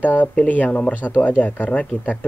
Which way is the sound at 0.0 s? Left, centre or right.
Left.